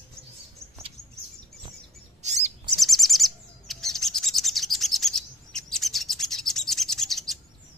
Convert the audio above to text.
(no speech)